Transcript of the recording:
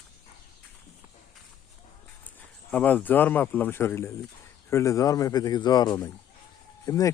আবার জ্বর মাপলাম শরীরে, শরীরে জ্বর মেপে দেখি জ্বরও নাই। এমনি।